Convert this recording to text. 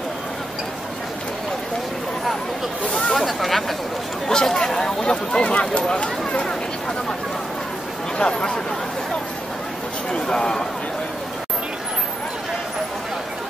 我先看，我先回头。你看，他是我去的。